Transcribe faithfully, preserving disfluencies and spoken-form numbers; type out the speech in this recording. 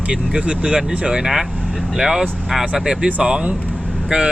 กินก็คือเตือนเฉยๆนะ แล้วอ่า step ที่ สอง เกิด